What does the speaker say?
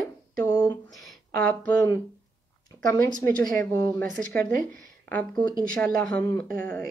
तो आप कमेंट्स में जो है वो मैसेज कर दें, आपको इंशाल्लाह हम।